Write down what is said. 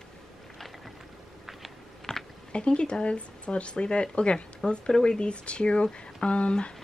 I think it does, so I'll just leave it. Okay, let's put away these two.